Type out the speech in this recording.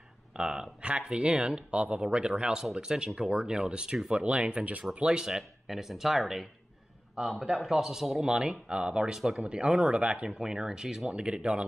Hack the end off of a regular household extension cord, you know, this 2-foot length, and just replace it in its entirety. But that would cost us a little money. I've already spoken with the owner of the vacuum cleaner, and she's wanting to get it done on